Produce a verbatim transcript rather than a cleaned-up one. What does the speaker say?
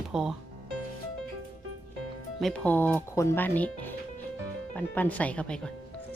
พอ ไม่พอคนบ้านนี้ ปั้นปั้นใส่เข้าไปก่อน